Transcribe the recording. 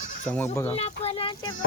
चमक बघा.